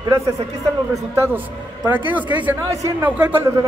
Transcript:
Gracias, aquí están los resultados. Para aquellos que dicen, ay, sí, en Naucalpan les